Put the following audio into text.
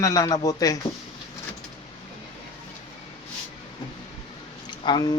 Na lang na bote. Ang